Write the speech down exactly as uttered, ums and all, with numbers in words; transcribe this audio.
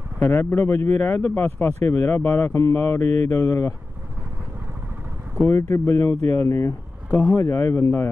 रैपिडो बज भी रहा है तो पास पास के बज रहा है, बारह खम्बा और ये इधर उधर का कोई ट्रिप बजने को तैयार नहीं है। कहाँ जाए बंदा यार।